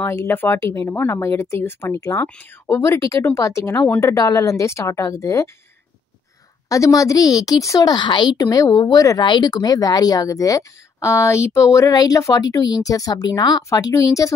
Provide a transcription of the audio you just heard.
இல்லை 40 வேணுமா நம்ம எடுத்து யூஸ் பண்ணிக்கலாம். ஒவ்வொரு டிக்கெட்டும் பார்த்தீங்கன்னா $1.50லேருந்தே ஸ்டார்ட் ஆகுது. அது மாதிரி கிட்ஸோட ஹைட்டுமே ஒவ்வொரு ரைடுக்குமே வேரி ஆகுது. இப்போ ஒரு ரைடில் 42 இன்ச்சஸ் அப்படின்னா 42 இன்ச்சஸ்.